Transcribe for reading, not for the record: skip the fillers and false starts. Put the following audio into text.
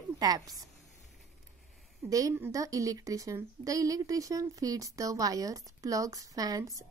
Taps. Then the electrician. The electrician fits the wires, plugs, fans.